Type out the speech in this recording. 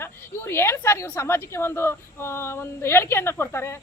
ಇವ್ರು ಏನು ಸರ್, ಇವ್ರು ಸಮಾಜಕ್ಕೆ ಒಂದು ಹೇಳಿಕೆಯನ್ನ ಕೊಡ್ತಾರೆ.